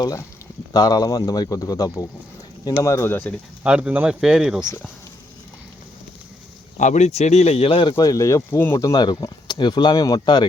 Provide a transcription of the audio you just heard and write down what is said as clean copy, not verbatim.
தாராளமாக இந்த மாதிரி கொத்து கொத்தாக போகும். இந்த மாதிரி ரோஜா செடி. அடுத்து இந்த மாதிரி ஃபேரி ரோஸு. அப்படி செடியில் இலை இருக்கோ இல்லையோ பூ மட்டும்தான் இருக்கும். இது ஃபுல்லாமே மொட்டாக இருக்குது.